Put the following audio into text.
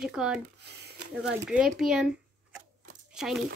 Card. We got Drapion, shiny.